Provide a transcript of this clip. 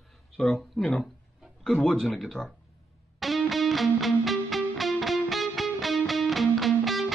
So, you know, good woods in a guitar.